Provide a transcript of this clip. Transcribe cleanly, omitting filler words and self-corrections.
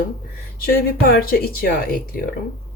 Şöyle bir parça iç yağ ekliyorum.